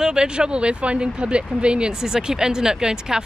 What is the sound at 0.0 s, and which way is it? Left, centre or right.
Speech, centre.